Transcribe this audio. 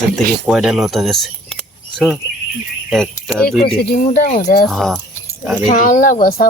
থেকে কয়টা লতা গেছে? একটা দুইটা। মোটা মোটা। হ্যাঁ, আর খাওয়ার লাগবো।